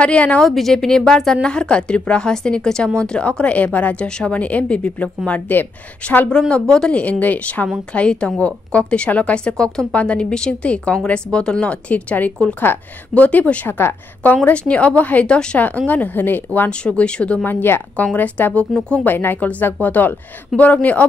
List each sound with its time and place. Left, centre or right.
0.0 s a woman's voice: centre
0.4 s a woman's voice: centre; by 6.2 s left
6.7 s a woman's voice: centre
13.7 s a woman's voice: left; by 15.6 s centre
15.9 s a woman's voice: left
16.8 s a woman's voice: centre
17.5 s a woman's voice: left; by 18.9 s centre
19.0 s a woman's voice: left